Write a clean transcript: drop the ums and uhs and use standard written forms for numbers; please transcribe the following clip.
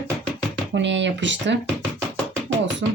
Huniye yapıştı. Olsun.